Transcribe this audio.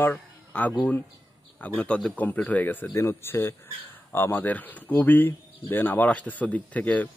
আগুনের তো অর্ধেক কমপ্লিট হয়ে গেছে। দেন হচ্ছে আমাদের কবি, দেন আবার আসতেছে দিক থেকে।